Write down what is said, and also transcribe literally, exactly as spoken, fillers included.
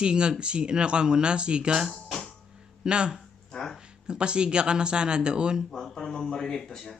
Singag, si, ano ka muna, siga. Na, Ha? nagpasiga ka na sana doon. Wag pa naman marinig pa siya.